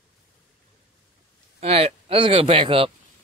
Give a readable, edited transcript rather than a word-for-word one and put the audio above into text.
Alright, let's go back up.